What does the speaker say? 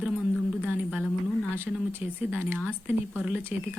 సముద్రమందుండు దాని బలమును నాశనము చేసి దాని ఆస్తిని పరుల చేతికి.